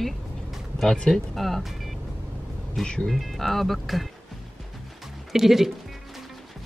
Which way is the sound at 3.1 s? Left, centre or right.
Centre.